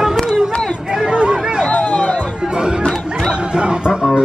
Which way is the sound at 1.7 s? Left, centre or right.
Left.